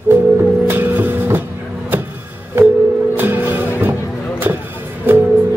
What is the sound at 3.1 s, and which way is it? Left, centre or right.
Music, right.